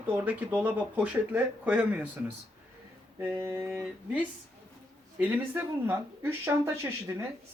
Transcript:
Oradaki dolaba poşetle koyamıyorsunuz. Biz elimizde bulunan 3 çanta çeşidini